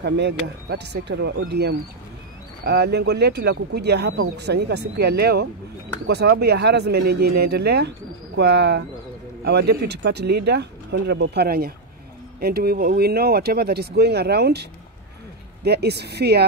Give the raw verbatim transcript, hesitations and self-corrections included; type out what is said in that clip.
Kakamega, party secretary wa O D M. Uh, lengo letu la kukuja hapa kukusanyika siku ya leo ni kwa sababu ya harassment yenye inaendelea kwa our deputy party leader, Honorable Oparanya. And we, we know whatever that is going around, there is fear.